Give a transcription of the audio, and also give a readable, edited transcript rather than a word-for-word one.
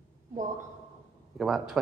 What? About